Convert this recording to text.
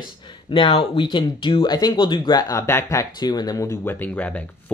Now we can do, I think we'll do backpack 2, and then we'll do weapon grab bag 4.